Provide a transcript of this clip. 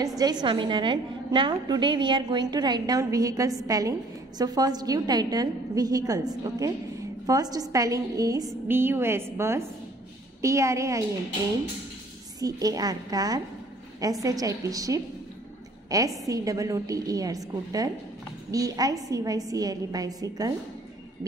Jai Swaminarayan. Now today we are going to write down vehicle spelling. So first give title vehicles. Okay. First spelling is BUS bus, TRAIN train, CAR car, SHIP ship, SCOOTER scooter, BICYCLE bicycle.